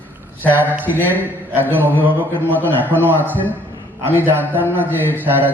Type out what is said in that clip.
Sir ছিলেন একজন অভিভাবকের মতন, এখনও আছেন। আমি জানতাম না যে স্যার।